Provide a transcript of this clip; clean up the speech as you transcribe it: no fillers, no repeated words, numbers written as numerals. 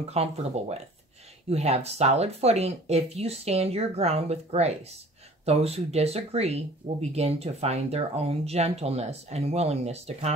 Uncomfortable with. You have solid footing if you stand your ground with grace. Those who disagree will begin to find their own gentleness and willingness to